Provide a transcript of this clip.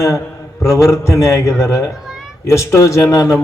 ಪ್ರವರ್ತನೆ ಆಗಿದ್ದಾರೆ. ಎಷ್ಟೋ ಜನ ನಮ್ಮ.